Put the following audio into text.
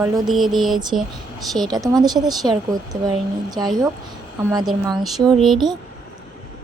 দিয়ে দিয়েছে, সেটা তোমাদের সাথে শেয়ার করতে পারিনি। যাই হোক, আমাদের মাংস রেডি।